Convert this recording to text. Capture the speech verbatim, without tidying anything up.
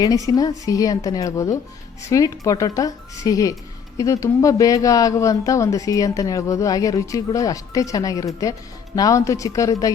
ಗೆಣಸಿನ ಸಿಹಿ ಅಂತಲೇ ಹೇಳ್ಬೋದು, ಸ್ವೀಟ್ ಪೊಟೊಟೊ ಸಿಹಿ. ಇದು ತುಂಬ ಬೇಗ ಆಗುವಂಥ ಒಂದು ಸಿಹಿ ಅಂತಲೇ ಹೇಳ್ಬೋದು. ಹಾಗೆ ರುಚಿ ಕೂಡ ಅಷ್ಟೇ ಚೆನ್ನಾಗಿರುತ್ತೆ. ನಾವಂತೂ ಚಿಕ್ಕವರಿದ್ದಾಗ.